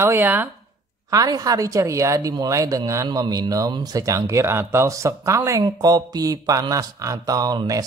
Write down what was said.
Tahu ya, hari-hari ceria dimulai dengan meminum secangkir atau sekaleng kopi panas atau.